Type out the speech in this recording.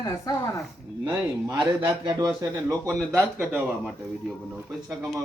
હસાવવાના છે. નહીં, મારે દાંત કાઢવા છે અને લોકોને દાંત કઢાવવા માટે વિડીયો બનાવો, પૈસા કમાવા.